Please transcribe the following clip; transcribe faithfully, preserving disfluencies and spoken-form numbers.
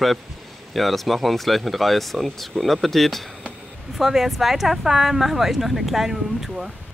Wrap. Ja, das machen wir uns gleich mit Reis und guten Appetit. Bevor wir jetzt weiterfahren, machen wir euch noch eine kleine Roomtour.